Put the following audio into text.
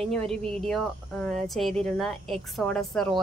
കഴിഞ്ഞ ഒരു വീഡിയോ ചെയ്തിരുന്ന എക്സോഡസ്.